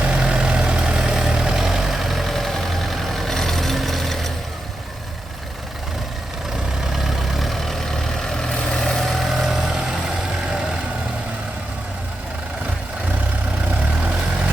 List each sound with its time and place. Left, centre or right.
0.0 s vehicle: right; by 4.3 s centre
6.9 s vehicle: centre